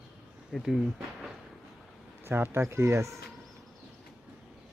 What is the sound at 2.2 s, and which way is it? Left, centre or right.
Speech, right.